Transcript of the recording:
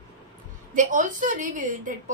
They also revealed that